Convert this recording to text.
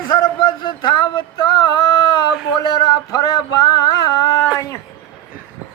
સરપંચ થાવ તો બોલેરા ફરે ભાઈ.